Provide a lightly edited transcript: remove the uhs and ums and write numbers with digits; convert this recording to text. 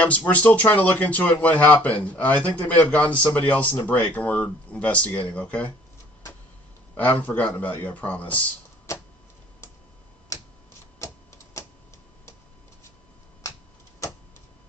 We're still trying to look into it, what happened. I think they may have gone to somebody else in the break, and we're investigating, okay? I haven't forgotten about you, I promise.